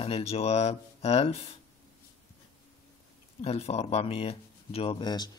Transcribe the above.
يعني الجواب 1000، 1400. جواب إيش؟